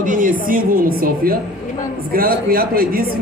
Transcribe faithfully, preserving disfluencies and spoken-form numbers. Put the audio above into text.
Години е символ на София, сграда, която е единствена.